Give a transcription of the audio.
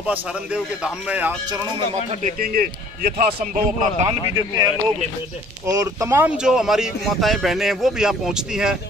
बाबा सारंगदेव के धाम में यहाँ चरणों में माथा टेकेंगे, यथासंभव अपना दान भी देते हैं लोग, और तमाम जो हमारी माताएं बहनें हैं वो भी यहाँ पहुंचती हैं।